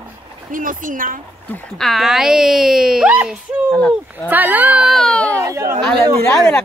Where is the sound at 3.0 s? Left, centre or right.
Centre.